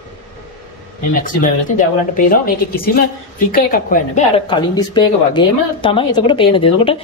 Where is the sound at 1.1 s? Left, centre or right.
Left.